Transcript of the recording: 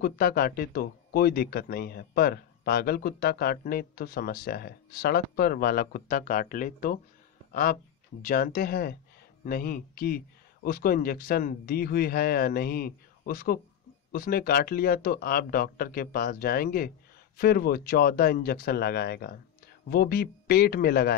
कुत्ता काटे तो कोई दिक्कत नहीं है, पर पागल कुत्ता काटने तो समस्या है। सड़क पर वाला कुत्ता काट ले तो आप जानते हैं नहीं कि उसको इंजेक्शन दी हुई है या नहीं। उसको उसने काट लिया तो आप डॉक्टर के पास जाएंगे, फिर वो 14 इंजेक्शन लगाएगा, वो भी पेट में लगाएगा।